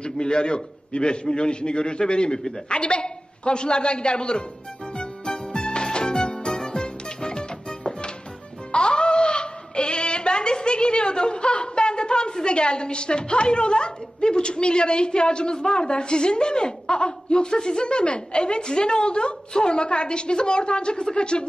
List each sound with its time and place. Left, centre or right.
0.0 s a woman's voice: left
4.9 s music: left
8.7 s a sound: left
12.4 s a woman's voice: left